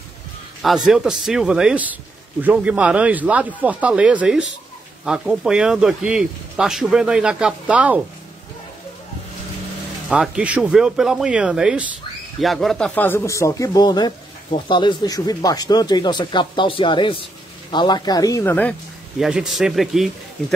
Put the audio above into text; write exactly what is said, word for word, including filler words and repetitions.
A Zeuta Silva, não é isso? O João Guimarães, lá de Fortaleza, é isso? Acompanhando aqui, tá chovendo aí na capital? Aqui choveu pela manhã, não é isso? E agora tá fazendo sol, que bom, né? Fortaleza tem chovido bastante aí, nossa capital cearense, a Lacarina, né? E a gente sempre aqui.